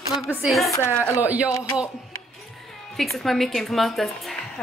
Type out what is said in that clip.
Men precis, eller jag har fixat mig mycket inför mötet.